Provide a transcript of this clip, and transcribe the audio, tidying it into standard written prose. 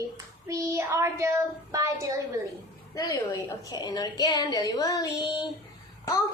We order by delivery. Delivery. Okay, and again, delivery.